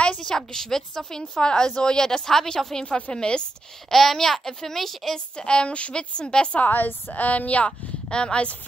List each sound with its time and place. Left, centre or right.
0.2 s a woman's voice: centre
3.9 s a child's voice: centre
5.3 s a woman's voice: left
6.6 s a woman's voice: left
7.2 s speech: left
8.1 s a woman's voice: left